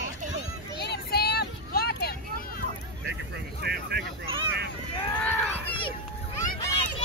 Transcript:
Get him, Sam. Block him. Take it from him, Sam. Take it from him, Sam.